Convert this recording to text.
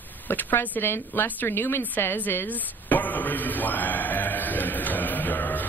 Which President Lester Newman says is one of the reasons why I asked him to come to Jarvis.